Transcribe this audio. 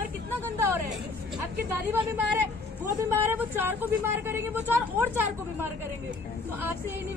कितना गंदा हो रहा है। आपकी दादी माँ बीमार है, वो बीमार है, वो चार को बीमार करेंगे, वो चार और चार को बीमार करेंगे। तो आपसे यही।